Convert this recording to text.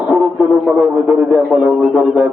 Surut gelu malou dori de, malou dori de.